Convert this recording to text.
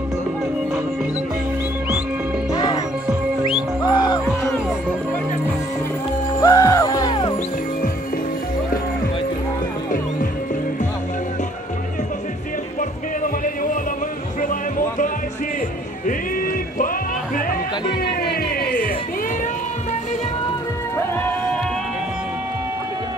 Конечно же, всем спортсменам оленеводам мы желаем удачи и победы! Вперед, оленеводы!